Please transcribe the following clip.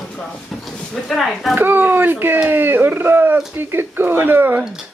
Витирай, там. Кульки! Ура! Скільки кульок!